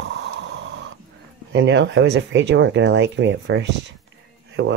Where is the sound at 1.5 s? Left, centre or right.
Right.